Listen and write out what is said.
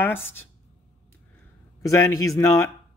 Because then he's not